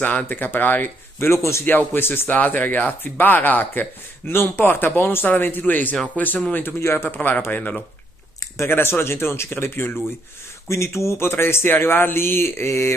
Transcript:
Caprari, ve lo consigliavo quest'estate, ragazzi. Barak non porta bonus alla 22esima, questo è il momento migliore per provare a prenderlo, perché adesso la gente non ci crede più in lui. Quindi tu potresti arrivare lì e